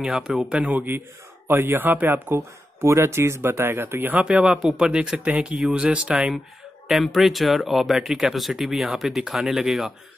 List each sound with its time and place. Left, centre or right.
0.0 s speech: centre; by 4.3 s right
4.3 s speech: centre
6.9 s speech: centre